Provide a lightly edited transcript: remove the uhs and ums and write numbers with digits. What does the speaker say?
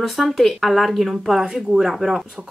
Nonostante allarghino un po' la figura, però sono